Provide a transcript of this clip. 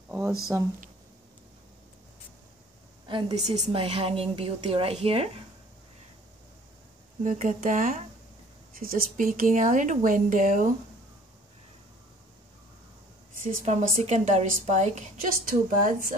Awesome. And this is my hanging beauty right here. Look at that. She's just peeking out in the window. This is from a secondary spike. Just two buds.